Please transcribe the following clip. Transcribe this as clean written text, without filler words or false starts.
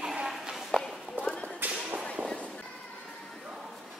One of the things I just.